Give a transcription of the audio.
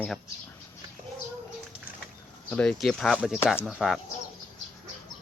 ครับ ก็เลยเก็บภาพบรรยากาศมาฝาก